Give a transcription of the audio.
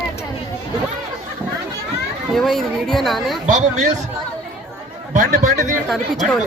ఏమో ఇది వీడియో నానే. బాబు మీల్స్ బండి బండి కనిపించడం.